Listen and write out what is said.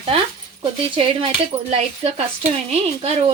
కొద్దిగా చేయడం అయితే లైట్గా కష్టమేని. ఇంకా.